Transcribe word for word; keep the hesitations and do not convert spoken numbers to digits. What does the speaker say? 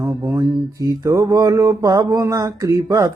বঞ্চিত বলো পাব না কৃপা।